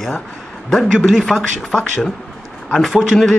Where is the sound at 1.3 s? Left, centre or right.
Centre.